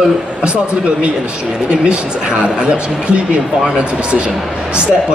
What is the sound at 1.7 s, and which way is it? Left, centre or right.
A man's voice, right.